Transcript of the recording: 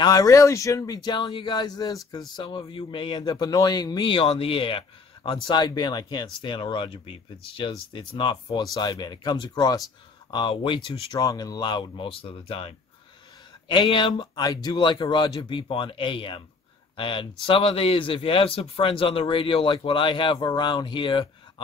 Now, I really shouldn't be telling you guys this because some of you may end up annoying me on the air. On sideband, I can't stand a Roger beep. It's just, it's not for sideband. It comes across way too strong and loud most of the time. AM, I do like a Roger beep on AM. And some of these, if you have some friends on the radio like what I have around here,